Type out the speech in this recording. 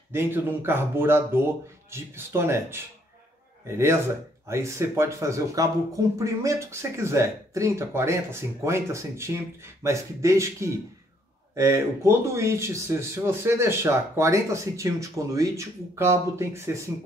dentro de um carburador de pistonete, beleza? Aí você pode fazer o cabo o comprimento que você quiser, 30, 40, 50 centímetros, mas que desde que o conduíte, se você deixar 40 centímetros de conduíte, o cabo tem que ser